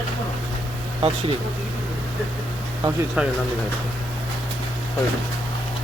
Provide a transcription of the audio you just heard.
확실히 차이가 납니다. 이렇게.